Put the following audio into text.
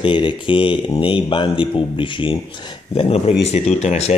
Sapere che nei bandi pubblici vengono previste tutta una serie